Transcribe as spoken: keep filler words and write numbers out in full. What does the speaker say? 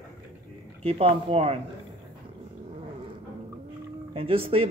Keep on pouring. And just leave